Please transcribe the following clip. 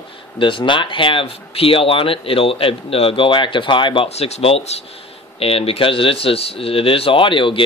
Does not have PL on it. It'll go active high about 6 volts, and because it is audio